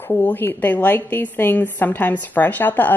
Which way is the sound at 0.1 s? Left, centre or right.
Left.